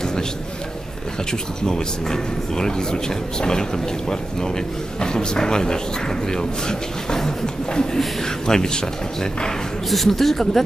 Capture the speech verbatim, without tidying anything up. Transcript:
Значит, хочу что-то новое снимать. Вроде изучаю, посмотрю там какие-то партии новые, а потом забываю даже, что смотрел. Память шахматная. Слушай, ну ты же когда-то